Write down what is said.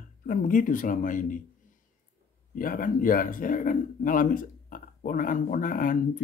Kan begitu selama ini. Ya kan, ya saya kan ngalami ponaan-ponaan.